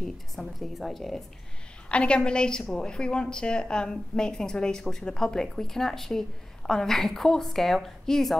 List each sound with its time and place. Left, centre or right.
0.4 s a woman's voice: centre
1.9 s a woman's voice: centre